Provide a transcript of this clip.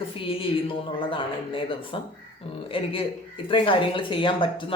Feel ചെയ്യുന്നു എന്നുള്ളതാണ് ഇന്നേ ദിവസം. എനിക്ക് ഇത്രയും കാര്യങ്ങൾ ചെയ്യാൻ പറ്റുന്ന.